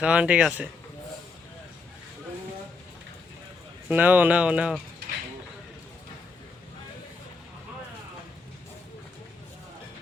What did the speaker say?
তখন ঠিক আছে। নাও নাও নাও।